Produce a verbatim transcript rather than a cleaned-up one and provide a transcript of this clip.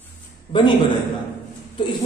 बनी बनाई बात। तो इसमें।